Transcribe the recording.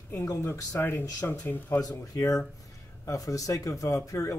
Inglenook siding shunting puzzle here. For the sake of pure